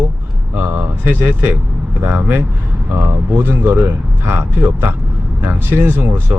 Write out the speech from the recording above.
세제 혜택, 그 다음에 모든 거를 다 필요 없다. 그냥 7인승으로서.